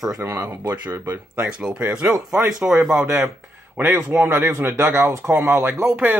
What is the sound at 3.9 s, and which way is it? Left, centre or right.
A man's voice, right.